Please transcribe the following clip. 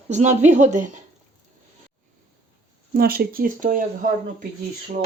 На 2 години. Наше тісто як гарно підійшло.